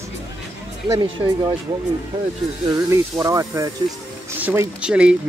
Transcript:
Let me show you guys what we purchased, or at least what I purchased. Sweet chili.